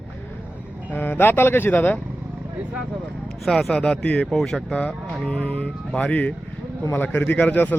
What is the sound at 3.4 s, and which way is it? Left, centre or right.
Speech, centre.